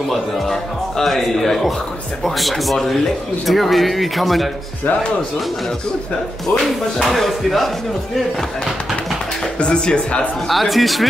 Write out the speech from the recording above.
Mal da. Ei, ei. Oh Gott, ist der Bock geworden. Leck mich. Digga, wie kann man. Servus, und? Alles gut, hä? Und, Maschine, was geht ab? Was geht? Das ist hier das Herz. Arti.